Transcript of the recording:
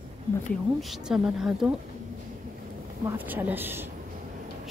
ما فيهمش الثمن هادو، ما عرفتش علاش.